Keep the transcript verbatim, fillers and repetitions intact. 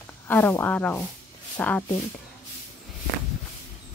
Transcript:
araw-araw sa atin.